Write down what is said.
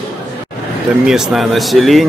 Это местное население.